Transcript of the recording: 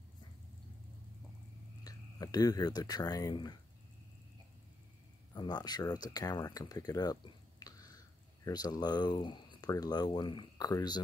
I do hear the train. I'm not sure if the camera can pick it up. Here's a low, pretty low one cruising.